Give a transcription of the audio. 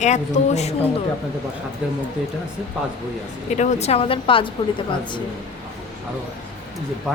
এত সুন্দর। আপনাদের বা সাধ্যের মধ্যে এটা আছে, 5 ভরি আছে। এটা হচ্ছে আমাদের 5 ভরিতে পাচ্ছি। আরো এই যে।